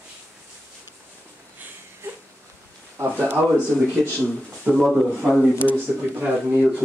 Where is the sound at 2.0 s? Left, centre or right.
Right.